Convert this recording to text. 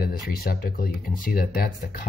Of this receptacle, you can see that that's the